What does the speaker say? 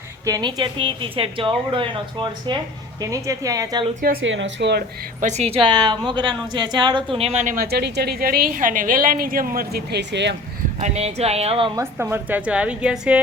કે નીચેથી તી છેક જો અવળો એનો છોડ છે કે નીચેથી અહીંયા ચાલુ થયો છે એનો છોડ. પછી જો આ મોગરાનું જે ઝાડ હતું ને એમાં ને એમાં ચડી ચડી ચડી અને વેલાની જેમ મરચી થઈ છે એમ. અને જો અહીંયા આવા મસ્ત મરચાં જો આવી ગયા છે.